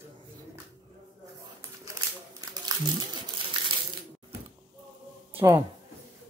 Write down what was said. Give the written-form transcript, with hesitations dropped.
So.